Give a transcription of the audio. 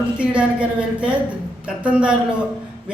తీయడానికని వెళ్తే పెత్తందారులు.